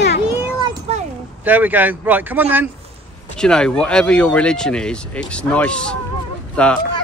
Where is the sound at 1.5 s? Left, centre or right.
Centre.